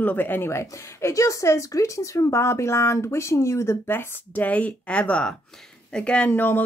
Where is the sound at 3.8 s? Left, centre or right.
Left.